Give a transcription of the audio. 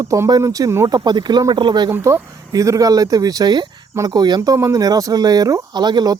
90 నుంచి 110 కిలోమీటర్ల వేగంతో ఈదురుగాలు అయితే వీచాయి. మనకు ఎంతోమంది నిరాశ్రయులయ్యారు. అలాగే.